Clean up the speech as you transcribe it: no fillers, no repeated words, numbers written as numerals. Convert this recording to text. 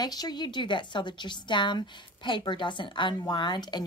Make sure you do that so that your stem paper doesn't unwind and